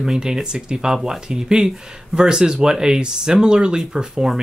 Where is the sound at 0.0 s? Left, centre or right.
Centre.